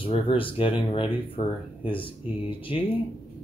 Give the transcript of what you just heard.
River's getting ready for his EEG.